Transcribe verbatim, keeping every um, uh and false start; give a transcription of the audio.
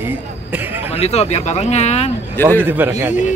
Om Andito biar barengan. Jadi, oh gitu barengan ya.